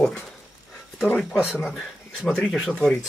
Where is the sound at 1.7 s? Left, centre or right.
Centre.